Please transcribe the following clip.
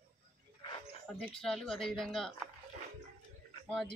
అధ్యక్షురాలు, అదేవిధంగా మాజీ.